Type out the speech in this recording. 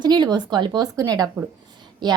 మంచినీళ్ళు పోసుకోవాలి పోసుకునేటప్పుడు.